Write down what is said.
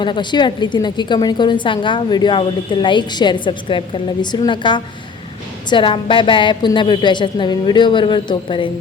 मला कशी वाटली ती नक्की कमेंट करून सांगा. व्हिडिओ आवडली तर like, share, subscribe करायला विसरू नका. चला, बाय बाय. पुन्हा भेटू अशाच नवीन व्हिडिओबरोबर. तोपर्यंत.